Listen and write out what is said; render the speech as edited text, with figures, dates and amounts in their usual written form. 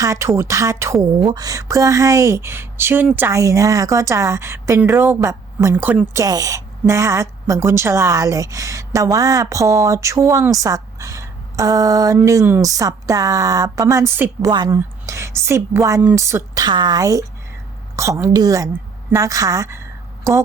าถูทาถูเพื่อให้ชื่นใจนะคะก็จะเป็นโรคแบบเหมือนคนแก่นะคะเหมือนคนชราเลย แต่ว่าพอช่วงสัก1สัปดาห์ประมาณ 10 วัน 10 วันสุดท้าย ของเดือนนะคะ ก็